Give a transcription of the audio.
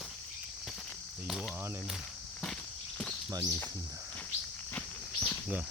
이 안에는 많이 있습니다.